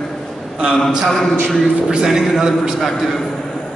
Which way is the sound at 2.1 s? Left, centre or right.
Centre.